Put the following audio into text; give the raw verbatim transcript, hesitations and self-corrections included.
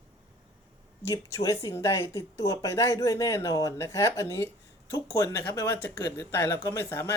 หยิบฉวยสิ่งใดติดตัวไปได้ด้วยแน่นอนนะครับ อันนี้ทุกคนนะครับไม่ว่าจะเกิดหรือตายเราก็ไม่สามารถ